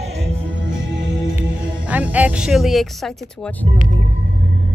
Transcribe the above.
I'm actually excited to watch the movie.